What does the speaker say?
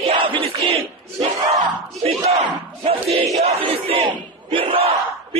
يا فلسطين، بالروح بالدم نفديك يا فلسطين، بالروح.